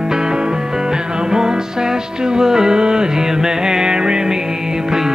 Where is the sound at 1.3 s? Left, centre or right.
Right.